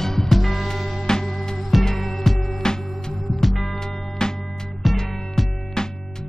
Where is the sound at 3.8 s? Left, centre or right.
Centre.